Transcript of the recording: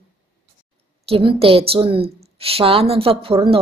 Kimte cun, "Hra nan va phur nawn.